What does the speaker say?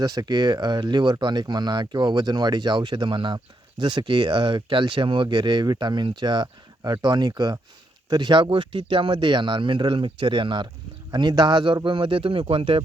जसं की liver tonic म्हणा किंवा वजनवाढीचे औषधं म्हणा, जसं की कॅल्शियम वगैरे, विटामिनच्या टॉनिक, तर ह्या गोष्टी त्यामध्ये येणार, मिनरल मिक्सचर येणार. आणि 10,000 रुपयेमध्ये तुम्ही कोणत्याही.